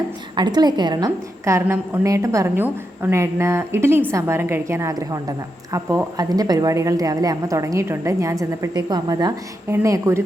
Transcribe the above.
അടുക്കളയിൽ കയറണം. കാരണം ഉണ്ണേട്ടൻ പറഞ്ഞു ഉണ്ണേട്ടന് ഇഡ്ഡലിയും സാമ്പാറും കഴിക്കാൻ ആഗ്രഹമുണ്ടെന്ന്. അപ്പോൾ അതിന്റെ പരിപാടികൾ രാവിലെ അമ്മ തുടങ്ങിയിട്ടുണ്ട്. ഞാൻ ചെന്നപ്പോഴത്തേക്കും അമ്മ ദാ എണ്ണയൊക്കെ ഒരു